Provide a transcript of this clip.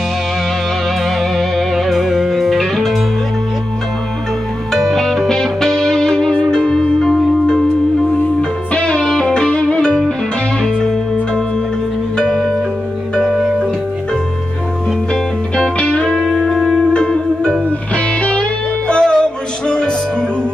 O mój Ślōnsku.